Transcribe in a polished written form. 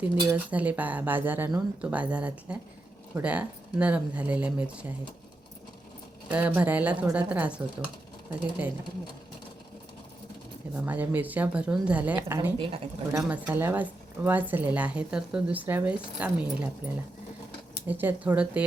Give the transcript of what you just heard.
3 दिवस झाले बाजार आणून, तो बाजारातल्या थोड्या नरम झालेल्या मिरच्या आहेत, तर भरायला थोडा त्रास होतो, बाकी काही नाही. तेव्हा माझ्या मिरच्या भरून झाल्या आणि थोडा मसाला वाचलेला आहे, तर तो दुसऱ्या वेळेस कामी येईल आपल्याला. ह्याच्यात थोडं तेल.